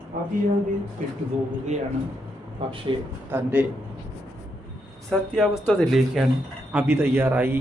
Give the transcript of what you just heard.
അഭിയാകെ പെട്ടുപോവുകയാണ്. പക്ഷേ തന്റെ സത്യാവസ്ഥ തെളിയിക്കാൻ അഭി തയ്യാറായി.